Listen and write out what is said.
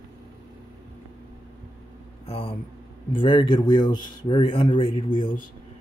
Very good wheels, very underrated wheels.